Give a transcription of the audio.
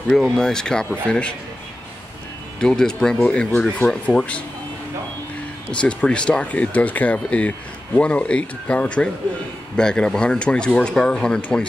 Real nice copper finish. Dual disc Brembo inverted front forks. This is pretty stock. It does have a 108 powertrain, backing up 122 horsepower, 120.